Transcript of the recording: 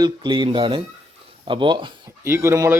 Cleaned ആണ്. അപ്പോൾ ഈ കുരുമുളക്.